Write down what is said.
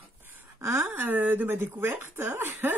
Hein, de ma découverte. Hein.